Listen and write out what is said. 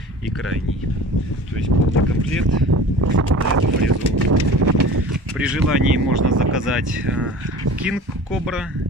И крайний. То есть полный комплект на эту фрезу. При желании можно заказать King Cobra.